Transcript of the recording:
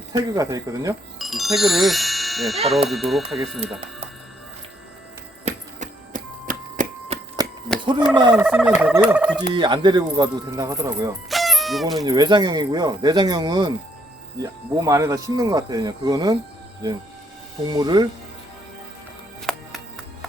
태그가 되어 있거든요. 이 태그를 달아주도록 하겠습니다. 뭐 서류만 쓰면 되고요. 굳이 안 데리고 가도 된다고 하더라고요. 이거는 이제 외장형이고요. 내장형은 이 몸 안에다 심는 것 같아요. 그냥 그거는 이제 동물을.